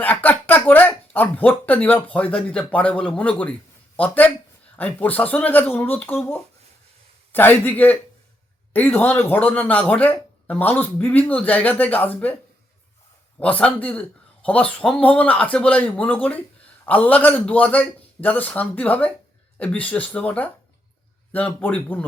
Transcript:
একাট্টা করে আর ভোটটা নেবার ফয়দা নিতে পারে বলে মনে করি। অতএব আমি প্রশাসনের কাছে অনুরোধ করব, চারিদিকে এই ধরনের ঘটনা না ঘটে। মানুষ বিভিন্ন জায়গা থেকে আসবে, অশান্তির হবার সম্ভাবনা আছে বলে আমি মনে করি। আল্লাহর কাছে দোয়া চাই যাতে শান্তিভাবে এই বিশ্ব ইজতেমাটা যেন পরিপূর্ণ।